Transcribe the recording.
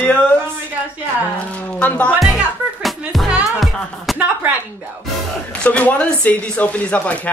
Oh my gosh, yeah. Wow. What I got for Christmas tag. Not bragging though. So we wanted to save these, open these up on camera.